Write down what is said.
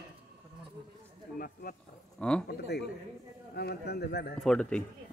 ಹಾಂ, ಫೋಟೋ ತೆಗಿ.